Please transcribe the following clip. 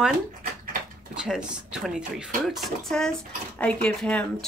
One, which has 23 fruits, it says. I give him